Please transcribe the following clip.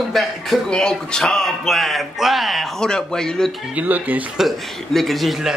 Back to cooking with Uncle Charles, boy. Boy, hold up, boy. You looking just like.